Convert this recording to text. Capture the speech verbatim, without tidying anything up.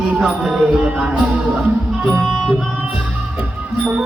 พี่ชอบทะเลจะตายไม่รู้อะ